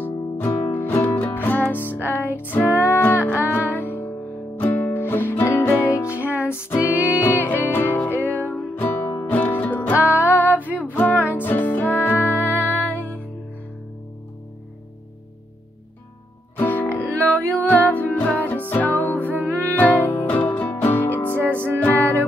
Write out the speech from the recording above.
They pass like time, and they can't steal the love you're born to find. I know you love him, but it's over, mate. It doesn't matter.